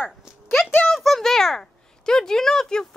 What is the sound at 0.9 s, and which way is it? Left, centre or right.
A child's voice, centre.